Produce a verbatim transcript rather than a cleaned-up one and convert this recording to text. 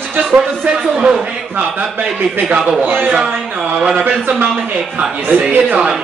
Just Well, the sensible haircut, that made me think otherwise. Yeah, I know, I know, but it's a mum haircut, you see. Yeah,